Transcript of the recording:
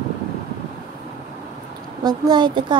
வெங்காயத்துக்கு.